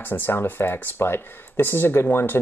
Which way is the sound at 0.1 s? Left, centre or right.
Left.